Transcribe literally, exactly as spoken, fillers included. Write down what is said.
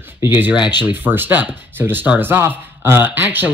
because you're actually first up. So to start us off, uh, actually,